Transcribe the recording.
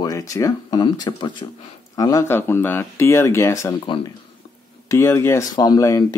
మనం చెప్పొచ్చు. అలా కాకుండా టియర్ గ్యాస్ అనుకోండి. Tear gas formula ఏంటి?